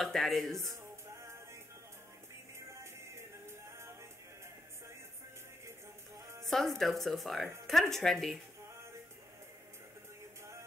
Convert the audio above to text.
That is. Song's dope so far. Kind of trendy.